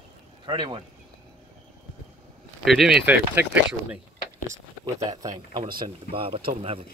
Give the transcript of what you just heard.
Pretty one. Here, do me a favor. Take a picture with me. Just with that thing. I want to send it to Bob. I told him I have a